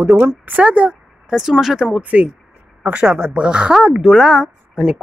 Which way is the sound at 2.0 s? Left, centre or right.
Right.